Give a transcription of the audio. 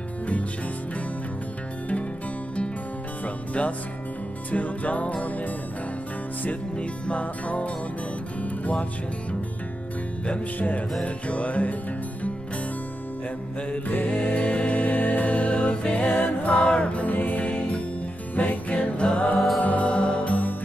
Reaches me. From dusk till dawning, I sit 'neath my awning, watching them share their joy. And they live in harmony, making love.